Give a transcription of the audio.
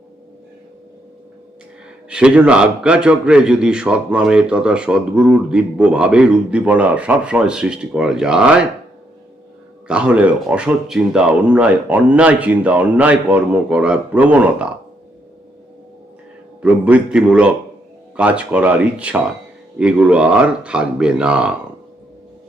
সেজন্য আজ্ঞাচক্রে যদি সৎনামের তথা সদ্গুরুর দিব্য ভাবের উদ্দীপনা সবসময় সৃষ্টি করা যায়, তাহলে অসৎ চিন্তা, অন্যায় চিন্তা, অন্যায় কর্ম করার প্রবণতা, প্রবৃত্তিমূলক কাজ করার ইচ্ছা, এগুলো আর থাকবে না।